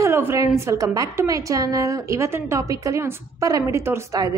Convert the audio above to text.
Hello friends, welcome back to my channel. ಇವತ್ತಿನ ಟಾಪಿಕಲ್ಲಿ ಒಂದು super remedy ತೋರಿಸ್ತಾ ಇದ್ದೀನಿ.